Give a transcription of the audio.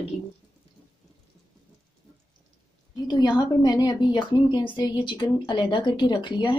लगी हूँ। जी तो यहाँ पर मैंने अभी यखनी मकेन से ये चिकन अलहदा करके रख लिया है।